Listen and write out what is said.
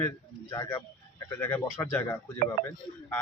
জায়গা, একটা জায়গায় বসার জায়গা খুঁজে পাবেন।